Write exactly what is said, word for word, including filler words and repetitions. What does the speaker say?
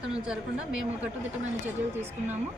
జరగకుండా మేము కట్టుదిట్టమైన చర్యలు తీసుకున్నాము.